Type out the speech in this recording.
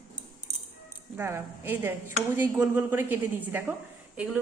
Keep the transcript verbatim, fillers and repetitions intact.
দাঁড়াও, এই দেখ সবুজ এই গোল গোল করে কেটে দিয়েছি, দেখো এগুলো।